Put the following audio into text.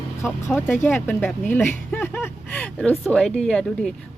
เขาจะแยกเป็นแบบนี้เลย ดูสวยดีอะดูดิ